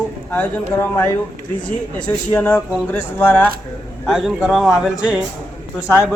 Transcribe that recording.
આયોજન કરવામાં આવ્યું. ત્રીજી એસોસિએશન કોંગ્રેસ દ્વારા આયોજન કરવામાં આવેલ છે. તો સાહેબ.